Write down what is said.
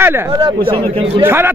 شحال؟